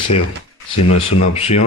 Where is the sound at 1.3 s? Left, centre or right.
Centre.